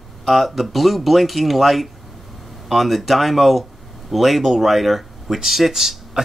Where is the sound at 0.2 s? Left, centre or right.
Centre.